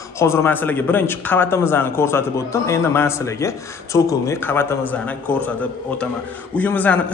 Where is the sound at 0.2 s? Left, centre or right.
Centre.